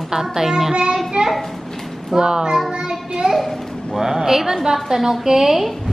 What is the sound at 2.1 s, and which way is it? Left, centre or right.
Speech, centre.